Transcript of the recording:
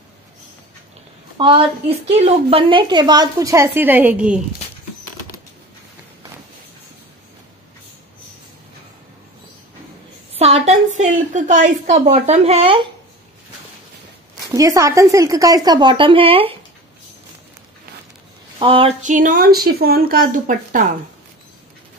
और इसकी लुक बनने के बाद कुछ ऐसी रहेगी। साटन सिल्क का इसका बॉटम है, ये साटन सिल्क का इसका बॉटम है और चिनॉन शिफॉन का दुपट्टा।